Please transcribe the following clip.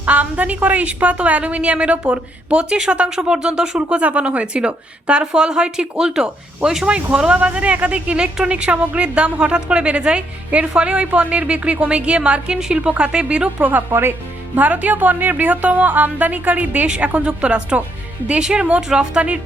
আমদানি করা ইস্পাত ও অ্যালুমিনিয়ামের ওপর 25% পর্যন্ত শুল্ক চাপানো হয়েছিল। তার ফল হয় ঠিক উল্টো। ওই সময় ঘরোয়া বাজারে একাধিক ইলেকট্রনিক সামগ্রীর দাম হঠাৎ করে বেড়ে যায়। এর ফলে ওই পণ্যের বিক্রি কমে গিয়ে মার্কিন শিল্প খাতে বিরূপ প্রভাব পড়ে। ভারতীয় পণ্যের বৃহত্তম আমদানিকারী দেশ এখন যুক্তরাষ্ট্র। দেশের মোট রফতানির